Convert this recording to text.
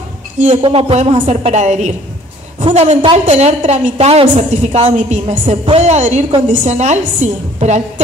Y de cómo podemos hacer para adherir. Fundamental tener tramitado el certificado MIPYME. ¿Se puede adherir condicional? Sí, pero al